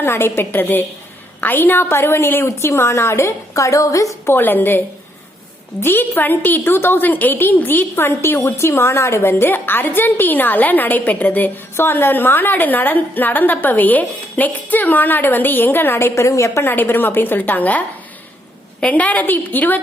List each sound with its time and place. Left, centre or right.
0.0 s a woman's voice: left
4.3 s a woman's voice: left
5.8 s a woman's voice: left
16.6 s a woman's voice: left